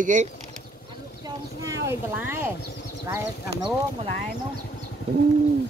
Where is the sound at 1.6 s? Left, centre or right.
Centre.